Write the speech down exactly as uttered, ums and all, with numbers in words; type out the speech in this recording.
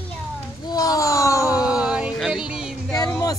¡Wow! ¡Ay, qué lindo! ¡Qué hermoso!